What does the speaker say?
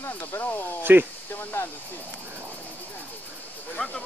Andando, però Sì. Stiamo andando, sì.